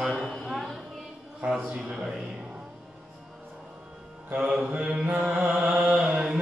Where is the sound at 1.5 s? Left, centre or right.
Centre.